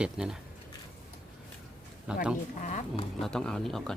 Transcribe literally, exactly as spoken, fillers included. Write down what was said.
เสร็จเนี่ยนะ เราต้อง สวัสดีครับ อืมเราต้องเอานี้ออกก่อน